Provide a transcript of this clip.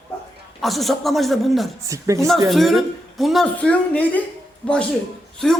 Asıl saplamacı da bunlar. Sikmek Bunlar suyun neydi? Başı. Suyun.